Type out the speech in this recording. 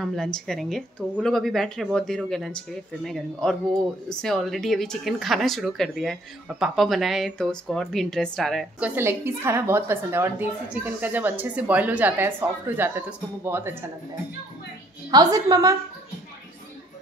हम लंच करेंगे। तो वो लोग अभी बैठ रहे हैं, बहुत देर हो गया लंच के लिए, फिर मैं करूँगी। और वो उसने ऑलरेडी अभी चिकन खाना शुरू कर दिया है और पापा बनाए तो उसको और भी इंटरेस्ट आ रहा है। उसको ऐसे लेग पीस खाना बहुत पसंद है और देसी चिकन का जब अच्छे से बॉयल हो जाता है, सॉफ्ट हो जाता है, तो उसको वो बहुत अच्छा लगता है। How's it mama?